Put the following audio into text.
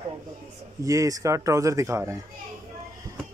ये इसका ट्राउज़र दिखा रहे हैं।